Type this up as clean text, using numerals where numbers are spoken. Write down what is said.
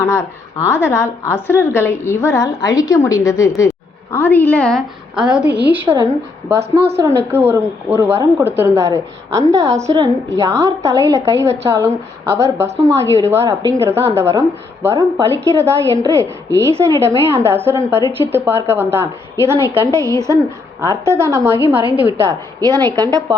ஆனார். ஆதலால் அசுரர்களை இவரால் அழிக்க முடிந்தது. ஆதியில் அதாவது ஈஸ்வரன் பஸ்மாசுரனுக்கு ஒரு வரம் கொடுத்திருந்தார். அந்த அசுரன் யார் தலையில் கை வச்சாலும் அவர் பஸ்மமாகி விடுவார் அப்படிங்கிறது தான் அந்த வரம். வரம் பலிக்கிறதா என்று ஈசனிடமே அந்த அசுரன் பரீட்சித்து பார்க்க வந்தான். இதனை கண்ட ஈசன் அர்த்ததானமாகி மறைந்து விட்டார். இதனை கண்ட